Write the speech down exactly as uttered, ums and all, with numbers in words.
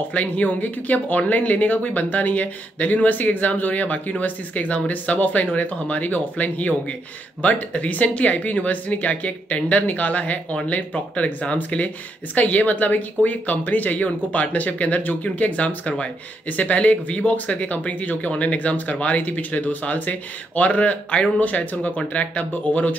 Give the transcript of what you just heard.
Offline ही होंगे, क्योंकि अब ऑनलाइन लेने का कोई बनता नहीं है। दिल्ली यूनिवर्सिटी के एग्जाम्स हो रहे हैं, बाकी यूनिवर्सिटीज़ के एग्जाम हो रहे हैं, सब ऑफलाइन हो रहे हैं, तो हमारे भी ऑफलाइन ही होंगे। But recently I P university ने क्या किया, एक टेंडर निकाला है online Procter exams के लिए। इसका ये मतलब है कि कोई एक कंपनी चाहिए उनको पार्टनरशिप के अंदर जो कि उनके एग्जाम्स करवाए। इससे पहले एक we box करके कंपनी थी जो कि ऑनलाइन एग्जाम्स करवा रही थी पिछले दो साल से, और I don't know शायद से उनका कॉन्ट्रैक्ट अब ओवर हो।